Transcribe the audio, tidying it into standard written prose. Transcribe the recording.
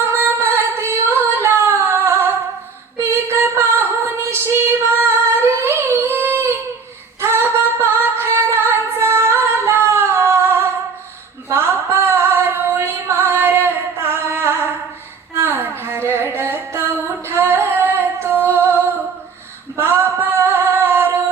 मती ओला, पीक पाहुनी शिवारी, थवा पाखरांचा आला. बापा रोळी मारता, तान्हा रडत उठतो. बापा.